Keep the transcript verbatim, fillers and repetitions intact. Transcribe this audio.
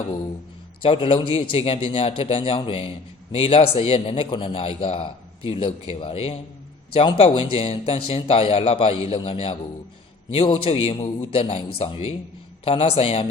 ကိုကျောက်တလုံးကြီးအခြေခံပညာအထက်တန်းကျောင်းတွင် မေလဆယ်ရက်နံနက်ခုနစ်နာရီကပြုလုပ်ခဲ့ပါတယ်။ကျောင်းပတ်ဝန်းကျင်သန့်ရှင်းသာယာလှပရေးလုပ်ငန်းများကိုမြို့အုပ်ချုပ်ရေးမှူးဦးသက်နိုင်ဦးဆောင်၍ဌာနဆိုင်ရာ။